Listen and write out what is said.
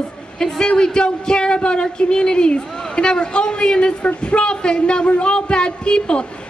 And say we don't care about our communities and that we're only in this for profit and that we're all bad people.